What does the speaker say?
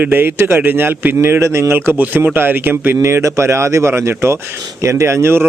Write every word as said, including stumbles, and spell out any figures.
Date കഴിഞ്ഞാൽ പിന്നീട് നിങ്ങൾക്ക് ബുദ്ധിമുട്ടായിരിക്കും. പിന്നീട് പരാതി പറഞ്ഞിട്ടോ എൻ്റെ അഞ്ഞൂറ്.